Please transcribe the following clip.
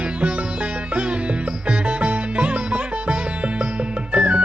(no speech)